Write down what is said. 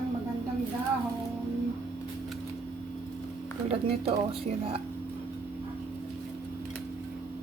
Magandang dahon. Tulad nito, oh, sira.